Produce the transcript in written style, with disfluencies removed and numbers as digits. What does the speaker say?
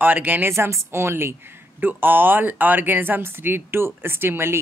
Organisms only. Do all organisms read to stimuli?